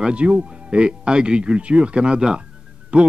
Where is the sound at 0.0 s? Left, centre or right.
Right.